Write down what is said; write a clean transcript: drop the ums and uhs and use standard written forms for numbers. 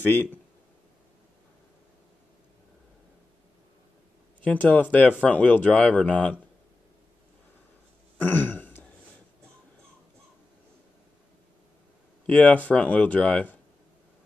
Feet. Can't tell if they have front wheel drive or not. Yeah, front wheel drive.